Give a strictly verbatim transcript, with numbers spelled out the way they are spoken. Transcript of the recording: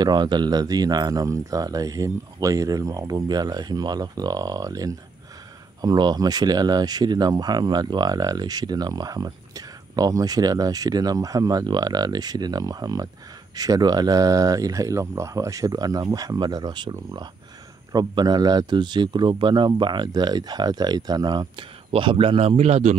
Siratal ladzina an'amta 'alaihim ghairil maghdubi 'alaihim waladdallin. Allahumma shalli ala sayyidina Muhammad wa ala ali sayyidina Muhammad. Allahumma shalli ala sayyidina Muhammad wa ala ali sayyidina Muhammad. Asyhadu alla ilaha illallah wa asyhadu anna Muhammadar Rasulullah. Rabbana la tuzigh qulubana ba'da idh hadaitana wa hab lana min ladunka.